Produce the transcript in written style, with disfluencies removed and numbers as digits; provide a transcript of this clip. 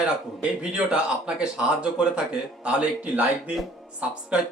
রাখুন। এই ভিডিওটা আপনাকে সাহায্য করে থাকে তাহলে একটি লাইক দিন, সাবস্ক্রাইব।